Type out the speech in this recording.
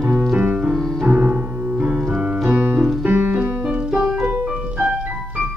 (no speech)